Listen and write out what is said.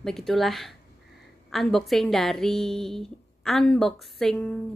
Begitulah unboxing dari unboxing.